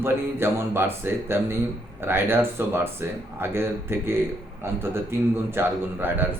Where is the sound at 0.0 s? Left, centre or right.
Right.